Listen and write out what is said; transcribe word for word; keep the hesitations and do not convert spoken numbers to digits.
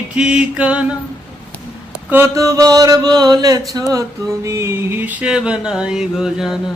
ঠিকানা, কতবার বলেছ তুমি হিসেব নাই গো জানা।